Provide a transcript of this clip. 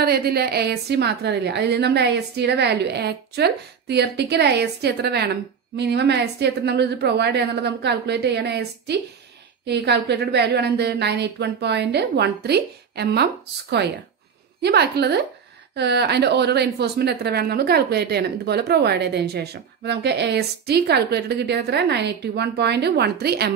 അറിയത്തില്ല, AST മാത്രം അറിയില്ല. അതിൽ നമ്മുടെ ASTയുടെ value, actual theoretical AST എത്ര വേണം, മിനിമം AST എത്ര നമ്മൾ ഇത് പ്രൊവൈഡ് ചെയ്യാന്നുള്ളത് നമുക്ക് കാൽക്കുലേറ്റ് ചെയ്യണം. AST ഈ കാൽക്കുലേറ്റഡ് വാല്യൂ ആണ് എന്ത്? 981.13 mm square. ഇനി ബാക്കിയുള്ളത് അതിന്റെ ഓരോ റെയിൻഫോഴ്സ്മെന്റ് എത്ര വേണം നമ്മൾ കാൽക്കുലേറ്റ് ചെയ്യണം ഇതുപോലെ പ്രൊവൈഡ് ചെയ്തതിന് ശേഷം. അപ്പോൾ നമുക്ക് AST calculated കിട്ടിയത് എത്ര? 981.13.